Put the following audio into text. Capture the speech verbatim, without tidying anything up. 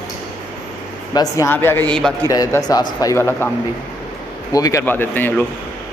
बस यहाँ पे आकर यही बाकी रह जाता है साफ़ सफाई वाला काम भी, वो भी करवा देते हैं ये लोग।